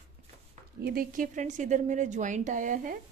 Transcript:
ये देखिए फ्रेंड्स, इधर मेरा ज्वाइंट आया है।